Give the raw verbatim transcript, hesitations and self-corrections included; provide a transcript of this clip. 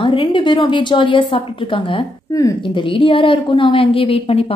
ரெண்டு பேரும் அப்படியே ஜாலியா சாப்பிட்டுட்டு இருக்காங்க. ம் இந்த லேடி யாரா இருக்கும்னு அவன் அங்கேயே வெயிட் பண்ணி.